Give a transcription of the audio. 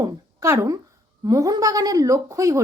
কারণ মোহনবাগানের লক্ষ্যই হল।